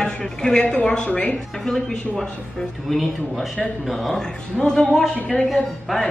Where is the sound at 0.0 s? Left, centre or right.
Left.